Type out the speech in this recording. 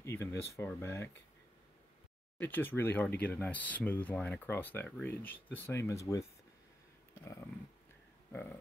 Even this far back. It's just really hard to get a nice smooth line across that ridge. The same as with